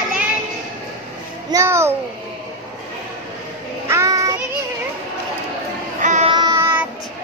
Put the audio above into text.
No. At.